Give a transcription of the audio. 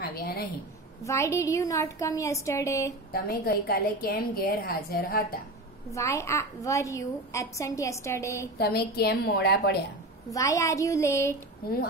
આવ્યા નહીં? Why did you not come yesterday? તમે ગઈકાલે કેમ ગેરહાજર હતા? Why were you absent yesterday? તમે કેમ મોડા પડ્યા? Why are you late? હું